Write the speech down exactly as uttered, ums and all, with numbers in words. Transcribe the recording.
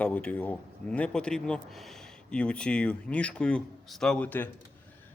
Ставити його не потрібно. І оцією ніжкою ставите.